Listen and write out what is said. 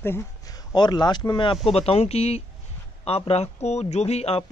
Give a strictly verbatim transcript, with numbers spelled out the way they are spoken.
हैं। और लास्ट में मैं आपको बताऊं कि आप राख को जो भी आप।